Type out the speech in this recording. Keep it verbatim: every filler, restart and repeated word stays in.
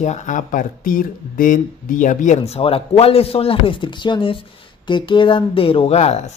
A partir del día viernes. Ahora, ¿cuáles son las restricciones que quedan derogadas?